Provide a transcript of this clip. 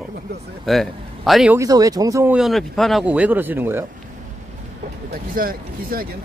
네. 아니, 여기서 왜 정성호 의원을 비판하고 왜 그러시는 거예요? 일단 기자회견.